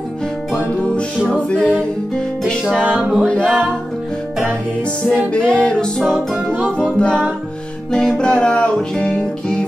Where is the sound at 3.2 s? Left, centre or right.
Centre.